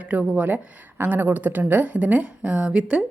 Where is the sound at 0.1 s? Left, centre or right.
Right.